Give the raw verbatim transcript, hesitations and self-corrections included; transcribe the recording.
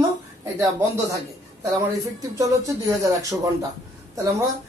এটা বন্ধ থাকে। তাহলে আমার ইফেক্টিভ চলে হচ্ছে দুই হাজার একশো ঘন্টা। তাহলে আমরা।